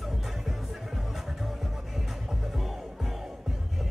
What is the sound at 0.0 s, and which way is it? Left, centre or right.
Music, centre.